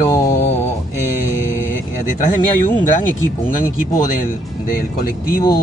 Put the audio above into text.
Pero detrás de mí hay un gran equipo del colectivo.